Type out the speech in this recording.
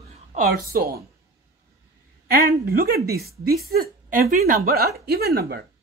or so on. And look at this. This is every number are even number.